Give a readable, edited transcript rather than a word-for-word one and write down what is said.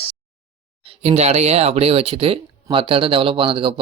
இந்த அடையை அப்படியே வச்சுட்டு மற்ற இடம் டெவலப் ஆனதுக்கப்புறம்.